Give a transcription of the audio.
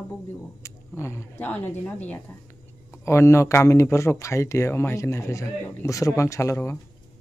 Buk diwo. Te onno dino diya ta. Onno kamini borok phai de omo hai khe naiphijak. Bwswk bang salo rogo?